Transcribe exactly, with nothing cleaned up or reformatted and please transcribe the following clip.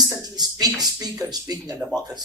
Constantly speak, speak and speaking and democracy.